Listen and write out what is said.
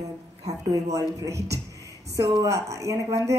Have to evolve, right? So எனக்கு வந்து.